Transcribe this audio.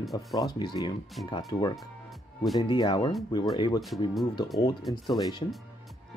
Of Frost Museum and got to work. Within the hour, we were able to remove the old installation.